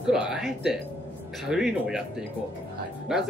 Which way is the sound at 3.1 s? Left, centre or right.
Centre.